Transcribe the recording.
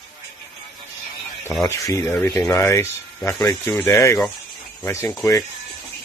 Touch feet, everything nice. Back leg too. There you go. Nice and quick.